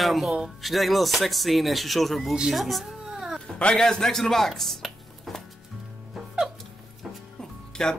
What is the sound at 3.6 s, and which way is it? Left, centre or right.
Speech, left.